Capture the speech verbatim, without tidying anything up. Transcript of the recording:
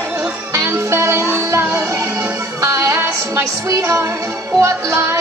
And fell in love. I asked my sweetheart what lies.